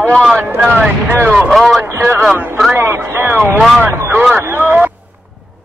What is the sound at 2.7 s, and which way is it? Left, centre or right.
Speech, right.